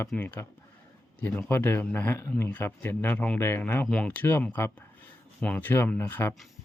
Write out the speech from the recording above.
นี่ครับ เหรียญหลวงพ่อเดิมนะฮะนี่ครับเหรียญเนื้อทองแดงนะห่วงเชื่อมครับ ห่วงเชื่อมนะครับ